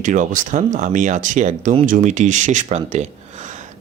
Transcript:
অবস্থান। আমি আছি একদম জমিটির শেষ প্রান্তে।